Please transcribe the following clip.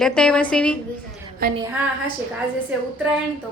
લેતા આવ્યા છે એવી. અને હા, હાશિક, આજે છે ઉત્તરાયણ તો.